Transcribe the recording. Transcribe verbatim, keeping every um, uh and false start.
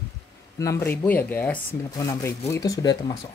enam ribu ya guys, sembilan puluh enam ribu itu sudah termasuk.